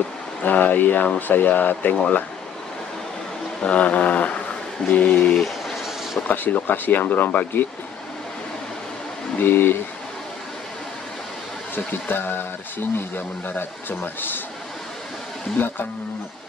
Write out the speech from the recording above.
Yang saya tengoklah di lokasi-lokasi yang dorang bagi di sekitar sini dia mendarat cemas. Di belakang.